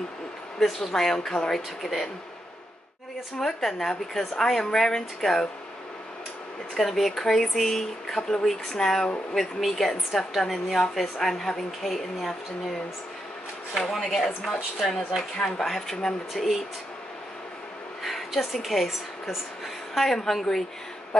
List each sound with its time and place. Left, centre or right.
0.9 s a woman's voice: centre
3.3 s speech: centre
6.8 s a woman's voice: centre
13.8 s speech: centre
15.3 s speech: centre
18.0 s a woman's voice: centre